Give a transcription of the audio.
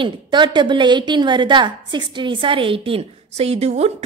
Third டேபிளில் 18 வருதா? 6 3 are 18. So இதுவும்.